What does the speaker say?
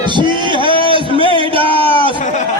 She has made us.